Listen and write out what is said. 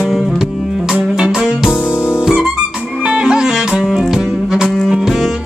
(no speech)